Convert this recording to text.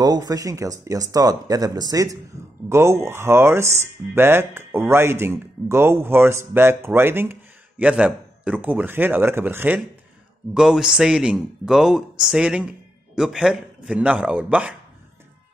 Go fishing يصطاد، يذهب للصيد. Go horseback riding، go horseback riding يذهب ركوب الخيل أو ركب الخيل. Go sailing، go sailing يبحر في النهر أو البحر.